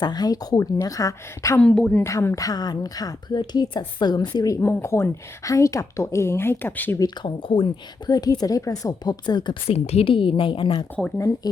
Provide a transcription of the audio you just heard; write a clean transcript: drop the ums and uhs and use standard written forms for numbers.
จะให้คุณนะคะทำบุญทำทานค่ะ เพื่อที่จะเสริมสิริมงคลให้กับตัวเองให้กับชีวิตของคุณ เพื่อที่จะได้ประสบพบเจอกับสิ่งที่ดีในอนาคตนั่นเอง